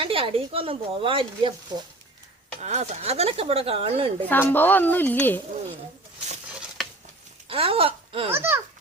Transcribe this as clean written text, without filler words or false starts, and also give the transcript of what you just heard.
അടിക്കൊന്നും പോവാനില്ല ഇപ്പൊ. ആ സാധനൊക്കെ ഇവിടെ കാണുന്നുണ്ട്. സംഭവം ഒന്നുമില്ലേ? ആവോ. ആ.